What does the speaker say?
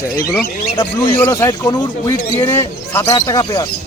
এগুলো? এটা blue yellow side conure with DNA, 7,000 টাকা পেয়ার।